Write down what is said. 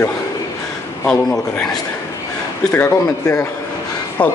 Alun olkareenistä. Pistäkää kommenttia ja.